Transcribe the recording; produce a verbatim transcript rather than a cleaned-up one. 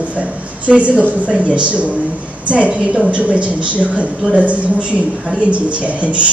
分，所以这个部分也是我们在推动智慧城市很多的资通讯把它链接起来很。